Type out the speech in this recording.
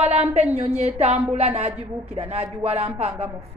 Walampa ennyonyi etambula n'agibuukira n'agiwalampa nga mu.